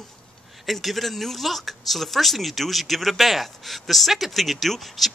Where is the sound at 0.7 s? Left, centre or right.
Centre.